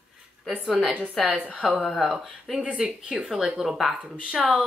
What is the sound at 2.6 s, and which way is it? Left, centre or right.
Speech, right.